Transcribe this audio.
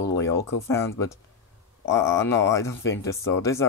Lyoko fans, but no, I don't think that's so. These